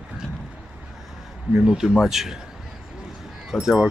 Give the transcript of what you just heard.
Минуты матча. Хотя